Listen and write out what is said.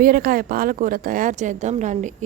బీరకాయ పాలకూర తయారు చేద్దాం రండి.